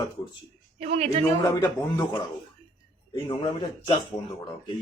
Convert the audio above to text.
করছি। এবং এটা এই নোংরামিটা বন্ধ করা হোক, এই নোংরামিটা জাস্ট বন্ধ করা হোক। এই।